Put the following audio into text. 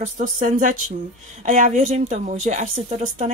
Naprosto senzační. A já věřím tomu, že až se to dostane